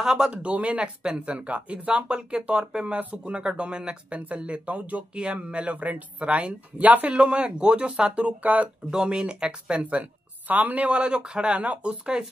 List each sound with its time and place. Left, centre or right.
0.0 s speech: centre
0.3 s speech: right
5.1 s speech: right
7.1 s speech: right
8.9 s speech: right
10.5 s speech: right